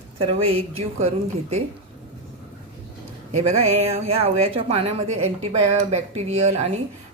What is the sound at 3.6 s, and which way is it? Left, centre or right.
A woman's voice, right.